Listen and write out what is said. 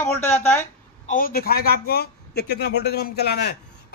Voltage आता है और वो दिखाएगा आपको कि कितना वोल्टेज में हम चलाना है।